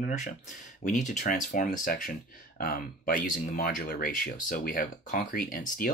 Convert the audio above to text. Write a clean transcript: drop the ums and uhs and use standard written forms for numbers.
Inertia. We need to transform the section by using the modular ratio. So we have concrete and steel.